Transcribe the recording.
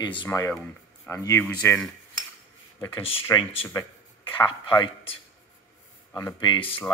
Is my own. I'm using the constraints of the cap height and the base.